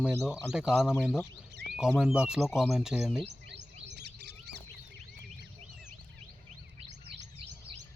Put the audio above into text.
ఏందో అంటే కారణమేందో కామెంట్ బాక్స్లో కామెంట్ చేయండి.